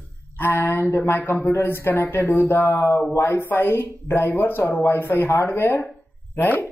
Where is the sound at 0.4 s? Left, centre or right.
Left.